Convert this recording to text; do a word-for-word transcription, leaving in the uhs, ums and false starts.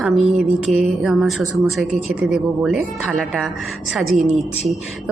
আমি এদিকে আমার শ্বশুরমশাইকে খেতে দেবো বলে থালাটা সাজিয়ে নিচ্ছি।